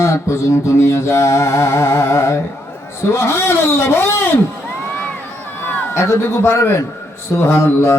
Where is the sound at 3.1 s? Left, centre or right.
Left.